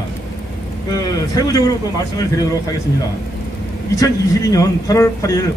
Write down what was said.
세부적으로 그 말씀을 드리도록 하겠습니다. 2022년 8월 8일.